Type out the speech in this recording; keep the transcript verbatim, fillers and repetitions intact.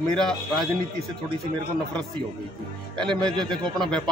मेरा राजनीति से थोड़ी सी मेरे को नफरत सी हो गई थी। पहले मैं जो देखो अपना व्यापार।